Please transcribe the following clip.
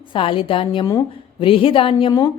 శాలిధాన్యము, వ్రీహిధాన్యము.